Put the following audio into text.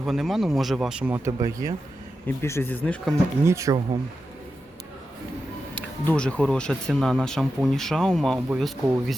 Його нема, ну може, в вашому АТБ є. І більше зі знижками нічого. Дуже хороша ціна на шампунь Шаума, обов'язково.